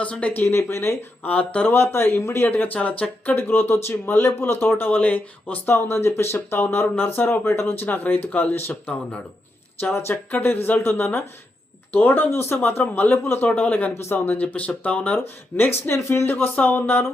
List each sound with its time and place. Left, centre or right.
0.0 s speech: left
0.4 s speech: left
1.2 s speech: left
1.7 s speech: left
3.3 s speech: left
9.9 s speech: left
13.9 s speech: left
14.3 s speech: left
15.5 s speech: left
16.0 s speech: left
16.2 s speech: left